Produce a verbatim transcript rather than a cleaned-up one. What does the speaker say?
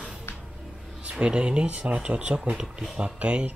Sepeda ini sangat cocok untuk dipakai.